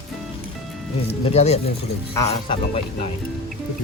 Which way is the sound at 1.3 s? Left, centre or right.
Left.